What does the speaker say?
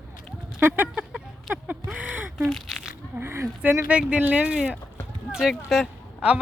Seni pek dinlemiyor. Çıktı.